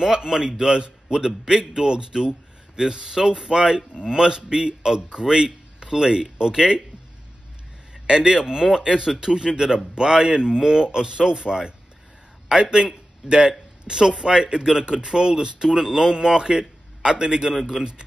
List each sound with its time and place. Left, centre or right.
0.0 s speech: right
7.9 s a man's voice: right
12.7 s a man's voice: right